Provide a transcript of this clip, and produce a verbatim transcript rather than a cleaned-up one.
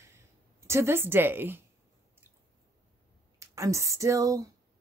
To this day, I'm still